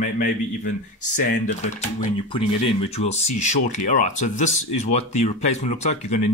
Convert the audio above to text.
Maybe even sand a bit when you're putting it in, which we'll see shortly. All right, so this is what the replacement looks like. You're going to